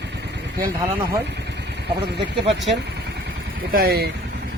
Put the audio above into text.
তেল ঢালানো হয়। আপনারা দেখতে পাচ্ছেন এটা।